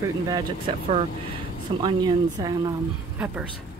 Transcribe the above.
Fruit and veg except for some onions and peppers.